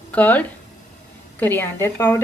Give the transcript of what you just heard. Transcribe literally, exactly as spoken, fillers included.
Curd, coriander powder.